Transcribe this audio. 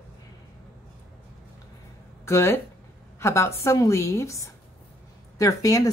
Good. How about some leaves? They're